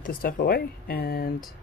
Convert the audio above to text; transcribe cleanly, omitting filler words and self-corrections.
The stuff away and